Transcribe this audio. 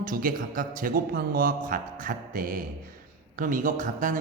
두 개 각각 제곱한 거와 같대. 그럼 이거 같다는